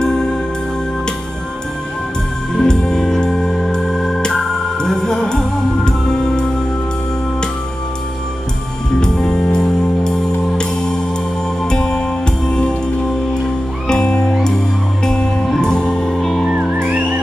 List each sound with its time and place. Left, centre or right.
0.0 s music: left
2.5 s music: centre
9.0 s music: left
13.8 s music: left
16.7 s music: right